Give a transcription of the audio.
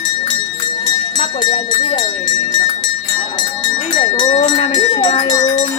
ஓம் நம சிவாய, ஓம்.